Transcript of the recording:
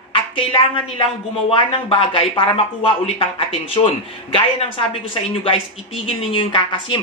At kailangan nilang gumawa ng bagay para makuha ulit ang atensyon. Gaya ng sabi ko sa inyo guys, itigil ninyo yung kakasimp.